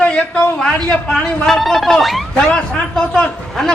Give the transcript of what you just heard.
એક તો હું વાડીએ પાણી વાળતો હતો, દવા છાંટતો હતો અને.